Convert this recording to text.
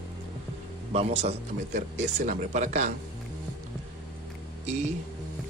Vamos a meter este alambre para acá y